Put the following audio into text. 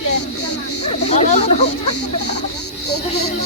Alalım.